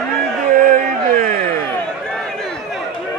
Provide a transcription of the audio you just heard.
הנה, הנה.